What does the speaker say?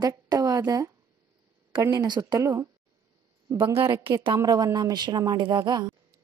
ದಟ್ಟವಾದ ಕಣ್ಣಿನ ಸುತ್ತಲೂ ಬಂಗಾರಕ್ಕೆ ತಾಮ್ರವನ್ನು ಮಿಶ್ರಣ ಮಾಡಿದಾಗ.